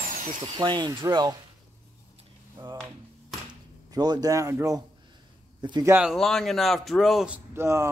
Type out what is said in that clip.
Just a plain drill. Drill it down, drill. If you got it long enough, drill.